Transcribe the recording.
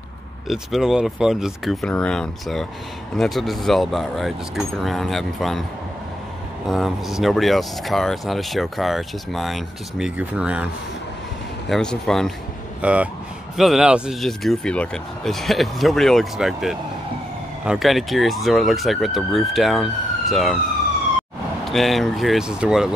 It's been a lot of fun just goofing around, so, and that's what this is all about, right? Just goofing around, having fun. This is nobody else's car. It's not a show car. It's just mine. Just me goofing around, having some fun. If nothing else, this is just goofy looking. Nobody will expect it. I'm kind of curious as to what it looks like with the roof down. So, and I'm curious as to what it looks